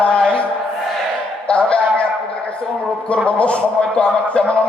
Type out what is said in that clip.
তাহলে আমি আপনাদের কাছে অনুরোধ করবো, সময় তো আমার তেমন।